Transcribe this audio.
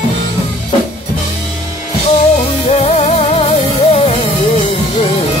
Oh, yeah, yeah, yeah.